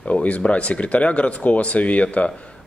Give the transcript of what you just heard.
Избрать секретаря городского совета.